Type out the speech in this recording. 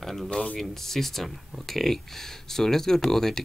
And login system. Okay, so let's go to.